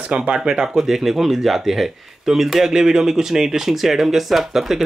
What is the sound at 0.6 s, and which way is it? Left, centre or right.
Speech, centre.